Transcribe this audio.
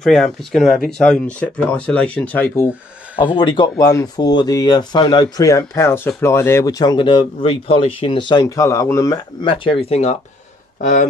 Preamp is going to have its own separate isolation table. I've already got one for the phono preamp power supply there, which I'm going to repolish in the same colour. I want to match everything up.